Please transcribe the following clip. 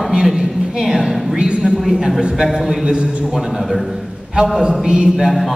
Community can reasonably and respectfully listen to one another. Help us be that